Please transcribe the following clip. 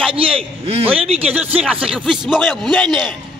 Gagner. Oyebi ke ezosenga sacrifice moko ya monene.